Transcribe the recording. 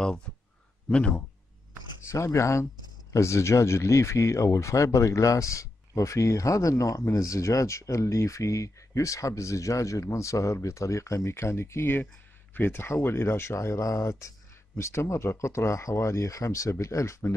منه. سابعا، الزجاج الليفي أو الفايبر جلاس. وفي هذا النوع من الزجاج الليفي يسحب الزجاج المنصهر بطريقة ميكانيكية فيتحول إلى شعيرات مستمرة قطرها حوالي 5 بالألف من.